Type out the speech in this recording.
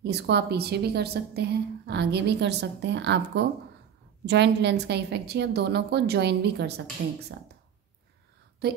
इसको आप पीछे भी कर सकते हैं, आगे भी कर सकते हैं। आपको जॉइंट लेंस का इफेक्ट चाहिए, आप दोनों को जॉइन भी कर सकते हैं एक साथ। तो।